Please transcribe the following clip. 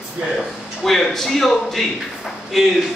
Yes. Where G-O-D is